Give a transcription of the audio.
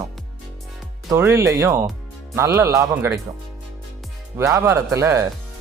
தொழிலையும் நல்ல லாபம் கிடைக்கும். வியாபாரத்தில்.